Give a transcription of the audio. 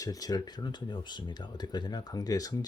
취할 필요는 전혀 없습니다. 어디까지나 강자의 성질.